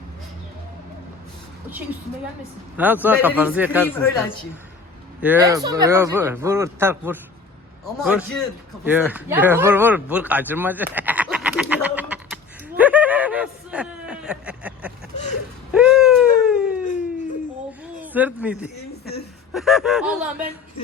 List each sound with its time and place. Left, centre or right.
2.7 s speech: centre
3.8 s speech: centre
5.2 s a man's voice: centre
15.7 s a sound: centre
18.0 s a man's voice: centre
18.8 s speech: left
19.5 s speech: centre